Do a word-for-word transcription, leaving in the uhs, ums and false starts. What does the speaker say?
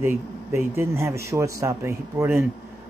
They, they didn't have a shortstop. They brought in